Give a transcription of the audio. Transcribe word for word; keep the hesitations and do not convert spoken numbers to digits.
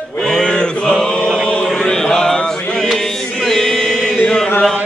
With glory hearts we see.